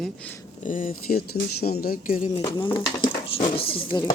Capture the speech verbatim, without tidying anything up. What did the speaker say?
E, fiyatını şu anda göremedim ama şöyle sizlere.